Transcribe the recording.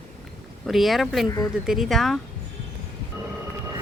ஒரு ஏரோப்ளேன் போகுது, தெரியுதா?